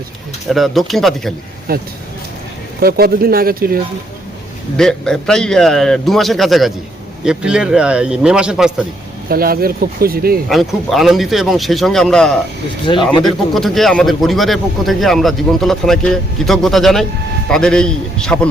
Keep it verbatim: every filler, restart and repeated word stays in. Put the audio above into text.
এটা দক্ষিণ পাতিখালি। আচ্ছা, ক- কতদিন আগে চুরি হয়েছে? দে- প্রায় আহ, দু মাসের কাছাকাছি, এপ্রিলের আহ, মে মাসের পাঁচ তারিখ। তাহলে আজকের খুব খুশি নেই? আমি খুব আনন্দিত এবং সেই সঙ্গে আমরা আমাদের পক্ষ থেকে, আমাদের পরিবারের পক্ষ থেকে আমরা জীবনতলা থানাকে কৃতজ্ঞতা জানাই তাদের এই সাফল্য।